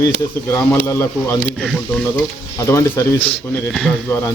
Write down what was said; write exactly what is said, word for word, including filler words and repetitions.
Services గ్రామాలకు అందించకుండా ఉన్నదో అటువంటి సర్వీసెస్ కొన్ని రెడ్ క్రాస్ ద్వారా.